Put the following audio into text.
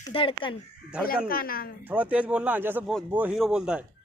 धड़कन। धड़कन का नाम है। थोड़ा तेज बोलना, जैसे वो हीरो बोलता है।